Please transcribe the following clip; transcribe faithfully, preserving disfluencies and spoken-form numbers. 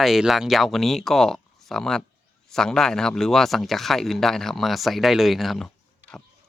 รางยาวกว่านี้ก็สามารถสั่งได้นะครับ หรือว่าสั่งจากค่ายอื่นได้นะครับ มาใส่ได้เลยนะครับเนาะครับ